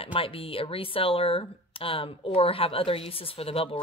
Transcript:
Might be a reseller or have other uses for the bubble.